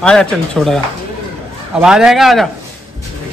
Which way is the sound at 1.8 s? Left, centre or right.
Centre.